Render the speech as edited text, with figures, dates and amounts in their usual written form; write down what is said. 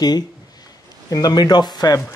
In the mid of Feb.